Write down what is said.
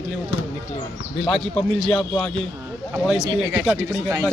निकले वो तो निकले। बाकी पम्मिल जी आपको आगे थोड़ा इस पर टीका टिप्पणी करना।